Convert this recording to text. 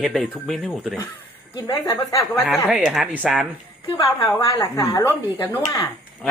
เฮ็ดได้ทุกเมนูตัวนี้ กินแบงใส่บ่แซ่บก็ว่า อาหาร แซ่บ ไทยอาหารอีสาน คือบ่าวเฒ่าว่าล่ะค่ะอารมณ์ดีกับนัว